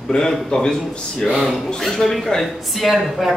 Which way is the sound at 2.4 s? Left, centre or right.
Centre.